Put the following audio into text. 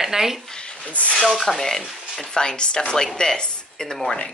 At night and still come in and find stuff like this in the morning.